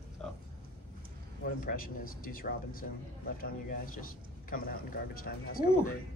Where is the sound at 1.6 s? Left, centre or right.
Left.